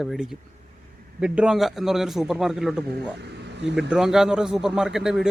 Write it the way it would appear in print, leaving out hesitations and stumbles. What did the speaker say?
മേടിക്കും. ബിഡ്രോങ്ക എന്ന് പറഞ്ഞൊരു സൂപ്പർ മാർക്കറ്റിലോട്ട് പോവുക. ഈ ബിഡ്രോങ്ക എന്ന് പറയുന്ന സൂപ്പർ മാർക്കറ്റിന്റെ വീഡിയോ.